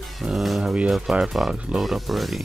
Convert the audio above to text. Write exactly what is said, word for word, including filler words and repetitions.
Uh, hurry up, Firefox, load up already.